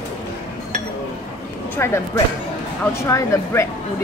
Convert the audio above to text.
Try the bread. I'll try the bread pudding.